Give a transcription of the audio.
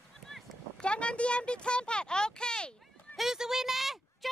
Jangan diambil tempat. Okay. Who's the winner?